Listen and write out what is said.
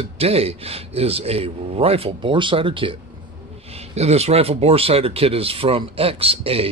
Today is a rifle boresighter kit. Yeah, this rifle boresighter kit is from XA